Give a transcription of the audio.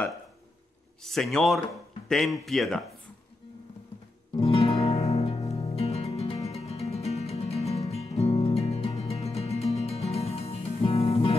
Señor, ten piedad.